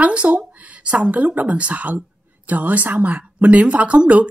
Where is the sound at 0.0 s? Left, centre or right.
Right.